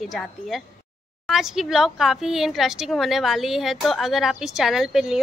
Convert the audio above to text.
जाती है। आज की ब्लॉग काफ़ी ही इंटरेस्टिंग होने वाली है, तो अगर आप इस चैनल पे न्यू।